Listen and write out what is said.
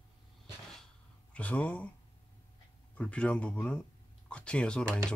그래서 불필요한 부분은 커팅해서 라인.